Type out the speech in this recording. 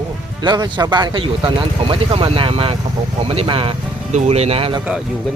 แล้วชาวบ้านเขาอยู่ตอนนั้น ผมไม่ได้เข้ามานามาผมไม่ได้มาดูเลยนะ แล้วก็อยู่กัน